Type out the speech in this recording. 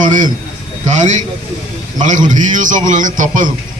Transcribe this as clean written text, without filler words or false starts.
అనేది. కానీ మనకు రీయూజబుల్ అనేది తప్పదు.